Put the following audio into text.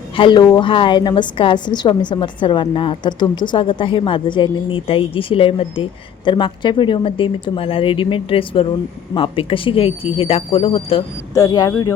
Hello, हाय, नमस्कार, श्री स्वामी समर्थ सर्वांना. तर तुमचं स्वागत आहे माझं चॅनल नीता इजी शिलाईमध्ये. तर मागच्या व्हिडिओमध्ये मी तुम्हाला रेडीमेड ड्रेसवरून मापे कशी घ्यायची हे दाखवलं होतं. तर या व्हिडिओ.